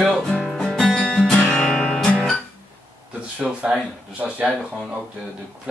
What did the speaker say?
Dat is veel fijner. Dus als jij er gewoon ook de